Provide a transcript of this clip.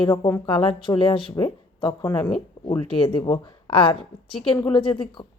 এরকম কালার চলে আসবে তখন আমি উল্টিয়ে দেব। আর চিকেনগুলো যদি